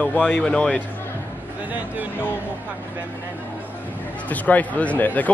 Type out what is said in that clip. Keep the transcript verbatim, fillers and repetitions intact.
Why are you annoyed? They don't do a normal pack of M and M's. It's disgraceful, isn't it? They're called